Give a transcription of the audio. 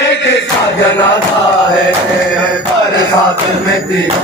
किसका जनाजा है, बरसात में।